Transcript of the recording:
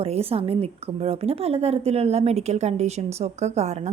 കുറേ സമയം നിൽക്കുമ്പോഴോ പിന്നെ പലതരത്തിലുള്ള മെഡിക്കൽ കണ്ടീഷൻസൊക്കെ കാരണം.